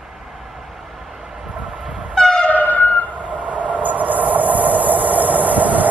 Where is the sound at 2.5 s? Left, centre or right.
Left.